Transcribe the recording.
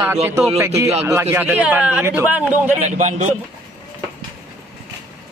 Saat itu Pegi lagi ada di Bandung itu. Ada di Bandung. Jadi Ada di Bandung.